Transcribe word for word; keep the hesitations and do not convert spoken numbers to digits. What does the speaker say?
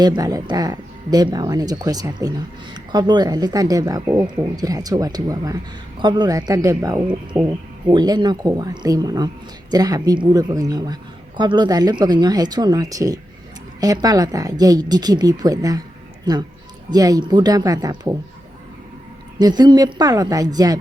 ဒဲဘာလတာဒဲဘာဝနေကြခွဲချတဲ့နော်ခေါပလို့လက်တဒဲဘာကိုဟိုကြတာချုပ်ဝထူပါခေါပလို့တဒဲဘာကိုဟိုလက်နော်ခိုဝတေးမနော်ကြတာဟာဘီဘူးတော့ပကညောပါခေါပလို့တာလက်ပကညောဟဲချုံနော်ချေအဲပါလာတာယိဒီခိဘီဖွဲ့သားနော်ယိဗုဒ္ဓဘာသာဖို့နေသူမေပါလာတာယ။